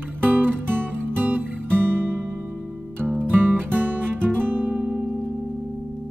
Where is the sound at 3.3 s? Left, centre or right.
Right.